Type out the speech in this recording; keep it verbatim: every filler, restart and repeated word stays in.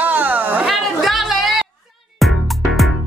Had a dollar.